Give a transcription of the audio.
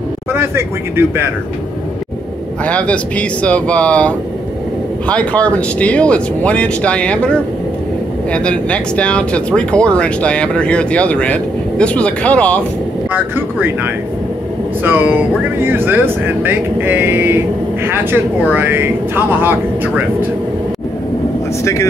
But I think we can do better. I have this piece of high carbon steel. It's 1 inch diameter, and then it necks down to 3/4 inch diameter here at the other end. This was a cutoff our kukri knife. So we're going to use this and make a hatchet or a tomahawk drift. Let's stick it